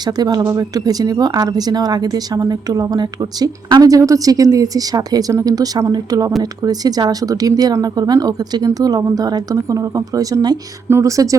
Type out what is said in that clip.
একসাথে ভালোভাবে একটু ভেজে নিব। আর ভেজে নেওয়ার আগে দিয়ে সামান্য একটু লবণ অ্যাড করছি। আমি যেহেতু চিকেন দিয়েছি সাথে, এই জন্য কিন্তু সামান্য একটু লবণ অ্যাড করেছি। যারা শুধু ডিম দিয়ে রান্না করবেন ও ক্ষেত্রে কিন্তু লবণ দেওয়ার একদমই কোনো রকম প্রয়োজন নাই। নুডলসের যে